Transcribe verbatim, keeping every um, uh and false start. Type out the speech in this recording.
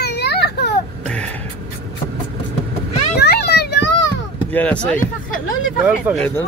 לא! לא, אמא, לא! יאללה, סעי. לא לפחד, לא לפחד. לא לפחד.